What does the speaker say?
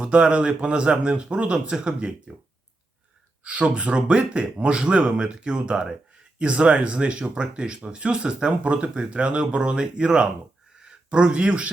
Вдарили по наземним спорудам цих об'єктів. Щоб зробити можливими такі удари, Ізраїль знищив практично всю систему протиповітряної оборони Ірану, провівши